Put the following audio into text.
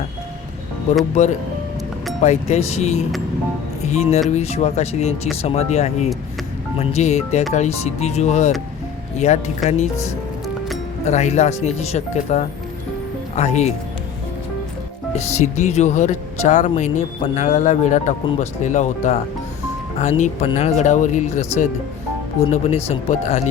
बरोबर पायथ्याशी ही नरवीर शिवा काशीद यांची समाधी आहे. म्हणजे त्या काळी सिद्दी जोहर या ठिकाणीच राहिला असण्याची शक्यता आहे. सिद्दी जोहर 4 महिने पन्हाळ्याला वेढा टाकून बसलेला होता आणि पन्हाळगडावरील रसद पूर्णपणे संपत आली.